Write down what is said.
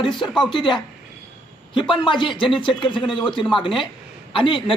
रितसर पावती द्या. ही पण माझी जनहित शेतकरी संघटनेच्या वतीने मागणी आहे. आणि.